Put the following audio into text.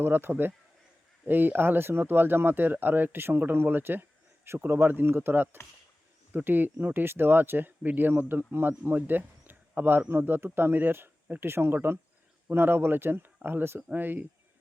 বরাত হবে। এই আহলে সুন্নাত ওয়াল জামাতের আরও একটি সংগঠন বলেছে শুক্রবার দিনগত রাত। দুটি নোটিশ দেওয়া আছে ভিডিওর মধ্যে। আবার নদওয়াতুত তামিরের একটি সংগঠন, ওনারাও বলেছেন আহলে এই।